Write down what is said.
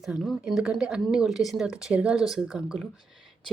ఎందుకంటే అన్నీ ఒలిచేసిన తర్వాత చెరగాల్సి వస్తుంది కంకులు.